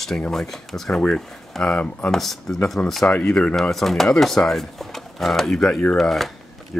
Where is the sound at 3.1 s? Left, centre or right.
Centre.